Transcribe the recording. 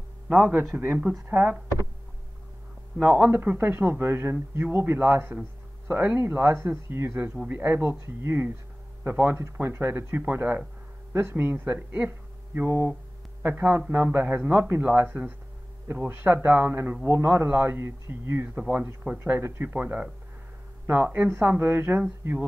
Now go to the Inputs tab. Now on the professional version, you will be licensed. So only licensed users will be able to use the Vantagepoint Trader 2.0. This means that if your account number has not been licensed, it will shut down and it will not allow you to use the Vantagepoint Trader 2.0. Now in some versions, you will